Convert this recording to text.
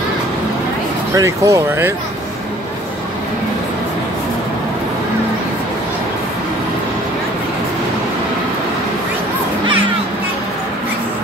Pretty cool, right?